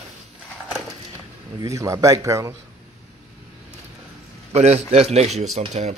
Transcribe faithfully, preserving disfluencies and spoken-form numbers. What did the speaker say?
I'm use these for my back panels. But that's, that's next year sometime.